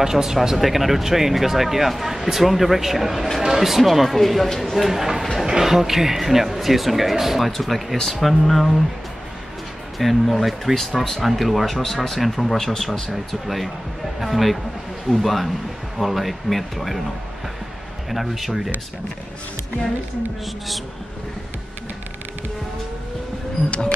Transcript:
Warschauer Straße, take another train because like yeah, it's wrong direction. It's normal for me. Okay, yeah, see you soon guys. I took like S-Bahn now and more like 3 stops until Warschauer Straße, and from Warschauer Straße I took like, I think like U-Bahn or like metro, I don't know. And I will show you the S-Bahn guys. Yeah, This one.